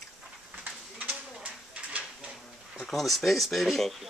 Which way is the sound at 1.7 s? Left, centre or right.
Right.